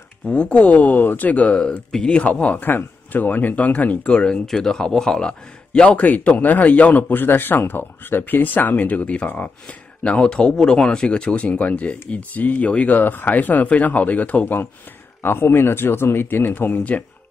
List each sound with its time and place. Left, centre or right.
0.3 s a man's voice: centre